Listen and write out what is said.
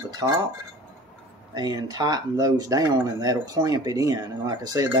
The top and tighten those down, and that'll clamp it in. And like I said,